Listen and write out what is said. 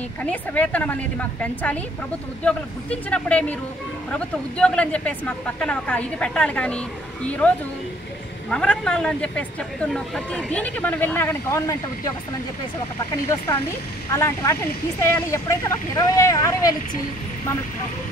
కనీస వేతనం అనేది మాకు పెంచాలి. ప్రభుత్వ ఉద్యోగులు గుర్తించినప్పుడే మీరు ప్రభుత్వ ఉద్యోగులు అని చెప్పేసి మాకు పక్కన ఒక ఇది పెట్టాలి. కానీ ఈరోజు నవరత్నాలు అని చెప్పేసి చెప్తున్న ప్రతి దీనికి మనం వెళ్ళినా కానీ గవర్నమెంట్ ఉద్యోగస్తులు అని చెప్పేసి ఒక పక్కన ఇది వస్తుంది. అలాంటి వాటిని తీసేయాలి. ఎప్పుడైతే మాకు 26,000 ఇచ్చి మమ్మల్ని